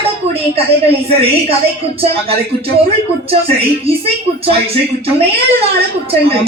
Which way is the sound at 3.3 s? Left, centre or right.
Right.